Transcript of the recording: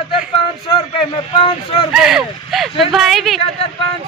500 रुपए में, 500 रुपए में। भाई भी।